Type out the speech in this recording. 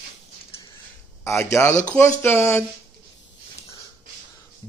I got a question.